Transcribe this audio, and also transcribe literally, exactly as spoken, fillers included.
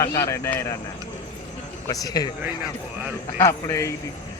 કલાકાર ડાયરાના. પછી આપણે ઈ.